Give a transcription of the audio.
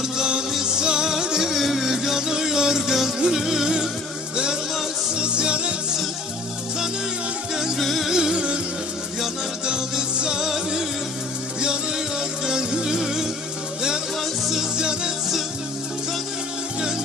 Misali yanıyor gönlüm, dermansız yarasız kanıyor gönlüm. Yanardağ misali yanıyor gönlüm, dermansız yarasız kanıyor gönlüm.